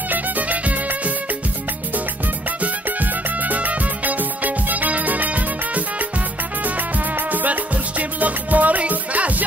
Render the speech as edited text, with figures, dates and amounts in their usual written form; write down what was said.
البارح خرجتي بلا خباري معاه.